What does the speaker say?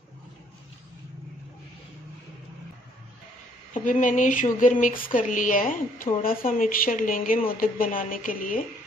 अभी मैंने sugar mix कर लिया है। थोड़ा सा मिक्सचर लेंगे मोदक बनाने के लिए।